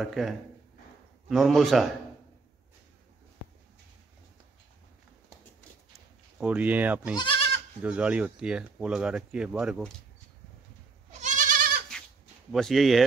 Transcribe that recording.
रखा है, नॉर्मल सा है। और ये अपनी जो जाली होती है वो लगा रखी है बाहर को। बस यही है।